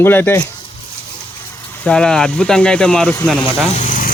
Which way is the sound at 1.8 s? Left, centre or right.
Centre.